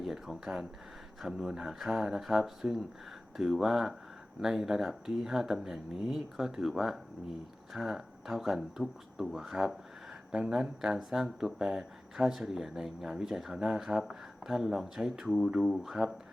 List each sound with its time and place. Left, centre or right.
0.0 s speech: centre